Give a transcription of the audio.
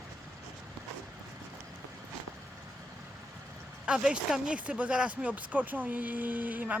A wejść tam nie chcę, bo zaraz mi obskoczą i mam.